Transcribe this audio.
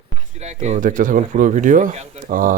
তো দেখতে থাকুন পুরো ভিডিও। আর।